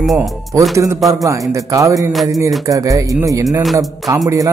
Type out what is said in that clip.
பொறுத்திருந்து பார்க்கலாம். இந்த காவிரி நதிநீருக்காக இன்னும் என்னென்ன காமெடியெல்லாம்.